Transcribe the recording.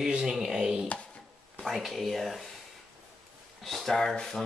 Using a styrofoam.